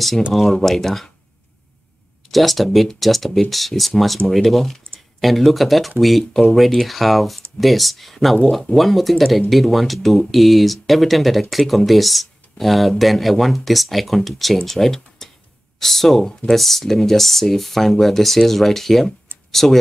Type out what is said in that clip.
All rider. Just a bit, just a bit. It's much more readable. And look at that, we already have this. Now, one more thing that I did want to do is every time that I click on this, then I want this icon to change, right? So let me just say, find where this is right here. So we